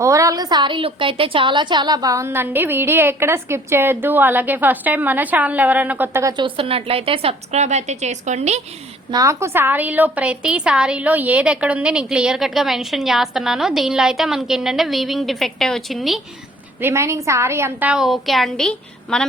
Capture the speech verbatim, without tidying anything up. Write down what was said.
ఓవరాల్గా శారీ లుక్ అయితే చాలా చాలా బాగుందండి. వీడియో ఎక్కడ స్కిప్ చేయొద్దు. అలాగే ఫస్ట్ టైం మన ఛానల్ ఎవరైనా కొత్తగా చూస్తున్నట్లయితే సబ్స్క్రైబ్ అయితే చేసుకోండి. నాకు శారీలో ప్రతి శారీలో ఏది ఎక్కడ ఉంది నేను క్లియర్ కట్గా మెన్షన్ చేస్తున్నాను. దీనిలో అయితే మనకి ఏంటంటే వీవింగ్ డిఫెక్టే వచ్చింది. రిమైనింగ్ శారీ అంతా ఓకే అండి. మనం.